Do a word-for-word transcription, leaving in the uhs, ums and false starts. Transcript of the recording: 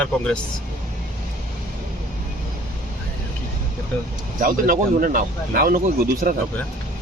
काँग्रेस. जाऊ दे, नको घेऊ ना नाव, नाव नको घेऊ, दुसरा सांग. नको.